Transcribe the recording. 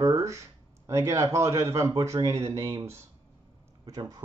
And again, I apologize if I'm butchering any of the names, which I'm